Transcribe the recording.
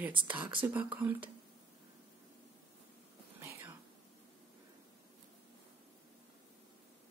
Jetzt tagsüber kommt. Mega.